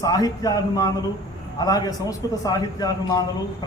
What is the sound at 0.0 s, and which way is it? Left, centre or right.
A man's voice, centre.